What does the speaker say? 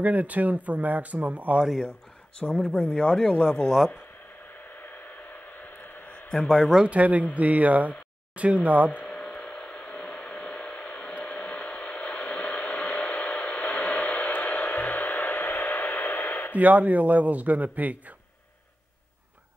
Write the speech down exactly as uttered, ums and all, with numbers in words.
We're gonna tune for maximum audio. So I'm gonna bring the audio level up, and by rotating the uh, tune knob, the audio level is gonna peak.